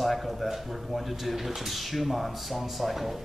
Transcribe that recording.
Cycle that we're going to do, which is Schumann's song cycle.